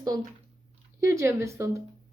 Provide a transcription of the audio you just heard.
Stąd. Jedziemy stąd.